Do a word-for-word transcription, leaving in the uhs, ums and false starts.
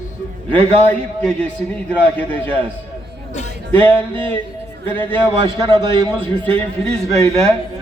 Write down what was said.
Regaib gecesini idrak edeceğiz. Değerli belediye başkan adayımız Hüseyin Filiz Bey ile.